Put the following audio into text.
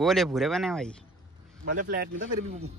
गोले पूरे बने भाई, भले फ्लैट नहीं था फिर भी।